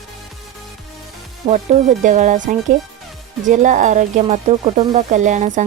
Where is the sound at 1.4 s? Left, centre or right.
Centre.